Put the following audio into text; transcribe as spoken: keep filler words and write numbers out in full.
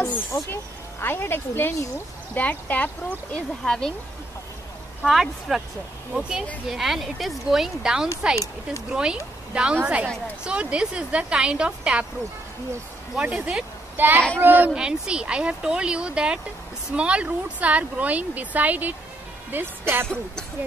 Okay, I had explained you that taproot is having hard structure. Okay, Yes. And it is going downside. It is growing downside. Downside. So this is the kind of taproot. Yes. What is it? Taproot. And see, I have told you that small roots are growing beside it, this taproot. Yes.